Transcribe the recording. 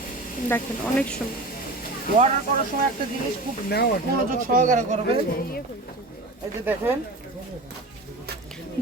দেখেন, অনেক সুন্দর। অর্ডার করার সময় একটা জিনিস খুব মনোযোগ সহকারে করবেন। এই যে দেখেন।